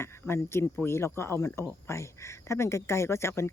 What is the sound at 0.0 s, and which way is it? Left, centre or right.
Speech, centre.